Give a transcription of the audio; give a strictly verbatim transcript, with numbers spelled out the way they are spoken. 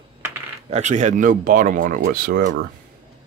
Actually had no bottom on it whatsoever.